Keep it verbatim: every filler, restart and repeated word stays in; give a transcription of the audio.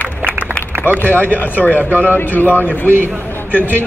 Okay, I get, sorry, I've gone on too long. If we continue.